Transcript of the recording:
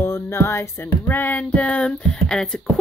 Nice and random, and it's a